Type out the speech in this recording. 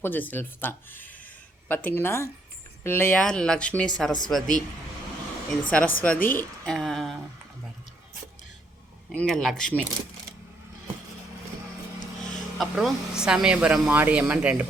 பூஜை செல்ஃப் தான். பார்த்திங்கன்னா பிள்ளையார், லக்ஷ்மி, சரஸ்வதி. இது சரஸ்வதி, இங்கே லக்ஷ்மி. அப்புறம் சமயபுரம் மாரியம்மன் ரெண்டு.